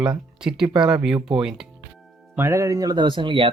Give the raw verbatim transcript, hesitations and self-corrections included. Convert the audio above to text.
Chittippara view point. മഴ കഴിഞ്ഞുള്ള ദിവസങ്ങളിൽ.